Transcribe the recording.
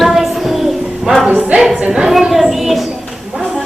Сміх. Мами серце найдобріше. Мама.